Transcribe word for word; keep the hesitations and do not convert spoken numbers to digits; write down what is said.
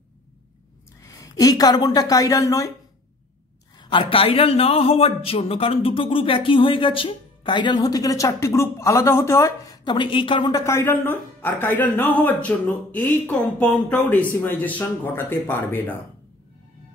এই কার্বনটা কাইরাল নয়, আর কাইরাল না হওয়ার জন্য, কারণ দুটো গ্রুপ একই হয়ে গেছে, কাইরাল হতে গেলে চারটি গ্রুপ আলাদা হতে হয়, তার মানে এই কার্বনটা কাইরাল নয়, আর কাইরাল না হওয়ার জন্য এই কম্পাউন্ডটাও রেসিমাইজেশন ঘটাতে পারবে না।